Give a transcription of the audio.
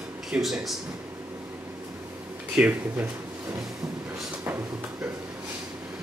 Q6. Q. Yeah. Yeah.